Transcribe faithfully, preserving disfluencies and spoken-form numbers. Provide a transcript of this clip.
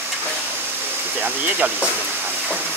你这样子也叫历史人物。